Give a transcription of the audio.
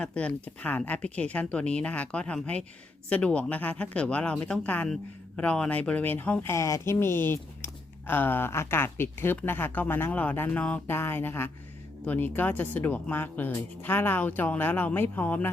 เตือนจะผ่านแอปพลิเคชันตัวนี้นะคะ ก็ทำให้สะดวกนะคะ ถ้าเกิดว่าเราไม่ต้องการรอในบริเวณห้องแอร์ที่มี อากาศปิดทึบนะคะ ก็มานั่งรอด้านนอกได้นะคะ ตัวนี้ก็จะสะดวกมากเลย ถ้าเราจองแล้วเราไม่พร้อมนะคะ